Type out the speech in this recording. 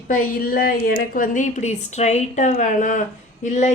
இப்போ இல்லை எனக்கு வந்து இப்படி ஸ்ட்ரைட்டாக வேணாம், இல்லை.